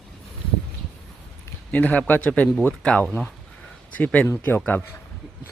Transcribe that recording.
นี่นะครับก็จะเป็นบูธเก่าเนาะ ที่เป็นเกี่ยวกับ